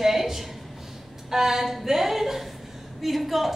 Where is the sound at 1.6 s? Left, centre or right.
Centre.